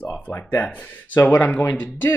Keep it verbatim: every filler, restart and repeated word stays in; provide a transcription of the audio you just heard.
off like that. So what I'm going to do